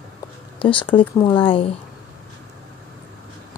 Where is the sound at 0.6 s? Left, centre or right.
Left.